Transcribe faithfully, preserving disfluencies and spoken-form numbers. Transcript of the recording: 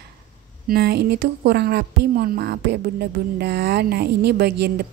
Nah, ini tuh kurang rapi, mohon maaf ya bunda-bunda. Nah, ini bagian depan.